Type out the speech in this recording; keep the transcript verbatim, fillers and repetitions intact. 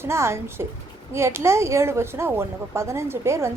அஞ்சு, இங்கே எட்டில் ஏழு போச்சுன்னா ஒன்று. இப்போ பதினஞ்சு பேர் வந்து.